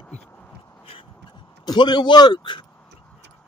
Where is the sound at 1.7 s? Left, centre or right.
Left.